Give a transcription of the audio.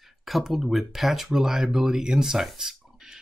coupled with patch reliability insights.